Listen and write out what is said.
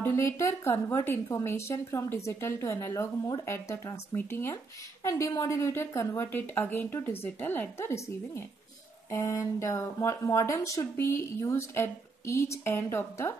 Modulator convert information from digital to analog mode at the transmitting end, and demodulator convert it again to digital at the receiving end. And modem should be used at each end of the